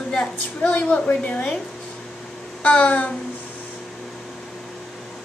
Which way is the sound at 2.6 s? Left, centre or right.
Left.